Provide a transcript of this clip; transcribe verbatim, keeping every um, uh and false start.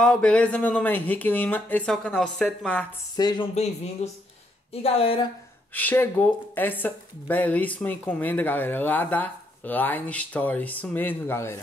Beleza? Meu nome é Henrique Lima, esse é o canal Sétima Arte, sejam bem-vindos. E galera, chegou essa belíssima encomenda, galera, lá da Line Store, isso mesmo, galera.